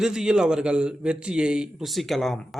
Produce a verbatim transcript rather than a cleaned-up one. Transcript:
இறுதியில் அவர்கள் வெற்றியை ருசிக்கலாம்.